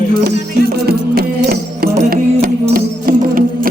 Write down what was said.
ഒലിച്ചു വരുന്നേ, മലകീറി മുറിച്ചു വരുന്നേ.